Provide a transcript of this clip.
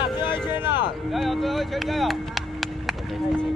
最后一圈了，加油！最后一圈，加油！